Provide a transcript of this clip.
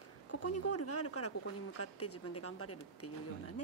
ここにゴールがあるからここに向かって自分で頑張れるっていうようなね。